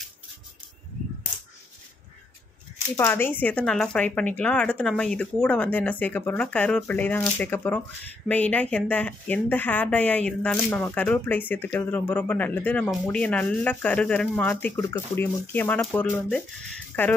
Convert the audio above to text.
இப்போ அதையும் சேர்த்து நல்லா ஃப்ரை பண்ணிக்கலாம். அடுத்து நம்ம இது கூட வந்து என்ன சேர்க்க போகிறோம்னா கருவேப்பிலை தாங்க சேர்க்க போகிறோம். மெயினாக எந்த ஹேர் டையாக இருந்தாலும் நம்ம கருவேப்பிலை சேர்த்துக்கிறது ரொம்ப ரொம்ப நல்லது. நம்ம முடியை நல்லா கருகருன்னு மாற்றி கொடுக்கக்கூடிய முக்கியமான பொருள் வந்து.